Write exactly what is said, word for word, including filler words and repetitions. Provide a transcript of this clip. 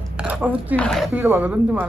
कस्तो चिज पिरो भएको त नि तिमीहरूलाई।